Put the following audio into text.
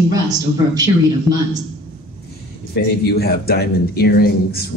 Rust over a period of months. If any of you have diamond earrings,